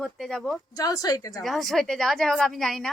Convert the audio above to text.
ঘুরতে যাবো, জল সইতে যাওয়া, জল সইতে যাওয়া, যাই হোক আমি জানি না।